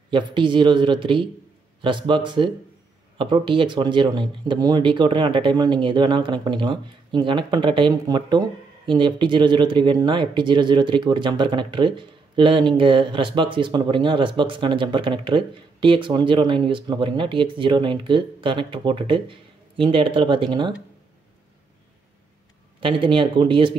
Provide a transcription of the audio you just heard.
FT003, ரஸ்பாக்ஸு, அப்புறம் TX109. இந்த மூணு டீகோடரையும் அட் டைமில் நீங்கள் எது வேணாலும் கனெக்ட் பண்ணிக்கலாம். நீங்கள் கனெக்ட் பண்ணுற டைமுக்கு மட்டும் இந்த FT003 வேணும்னா FT003க்கு ஒரு ஜம்பர் கனெக்டரு, இல்லை நீங்கள் ரஸ்பாக்ஸ் யூஸ் பண்ண போகிறீங்கன்னா ரஸ்பாக்ஸ்க்கான jumper connector, TX109 use பண்ண போகிறீங்கன்னா TX09க்கு கனெக்டர் போட்டுட்டு இந்த இடத்துல பார்த்தீங்கன்னா தனித்தனியாக இருக்கும். டிஎஸ்பி.